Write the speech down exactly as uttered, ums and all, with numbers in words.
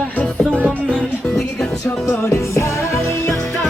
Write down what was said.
할 수 없는 네게 갇혀버린 사랑이었다.